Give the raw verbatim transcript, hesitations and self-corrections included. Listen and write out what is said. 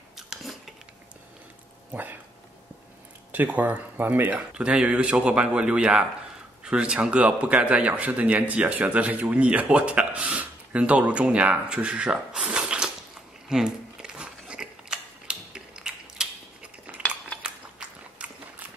我呀，这块完美啊！昨天有一个小伙伴给我留言，说是强哥不该在养生的年纪选择了油腻。我天，人到了中年，确实是，嗯。